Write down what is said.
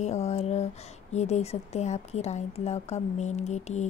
और ये देख सकते हैं आपकी रानी तालाब का मेन गेट ये।